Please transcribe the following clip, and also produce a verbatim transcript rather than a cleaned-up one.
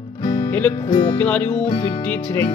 Hele kåken er jo fylt i.